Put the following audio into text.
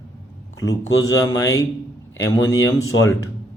ગ્લુકોઝામાઇન ammonium salt.